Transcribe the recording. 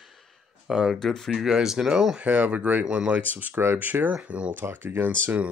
Good for you guys to know. Have a great one. Like, subscribe, share, and we'll talk again soon.